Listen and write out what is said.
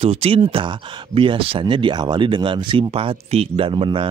Cinta biasanya diawali dengan simpatik dan menarik.